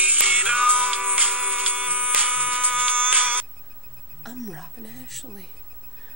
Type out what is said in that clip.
I'm Robin Ashley.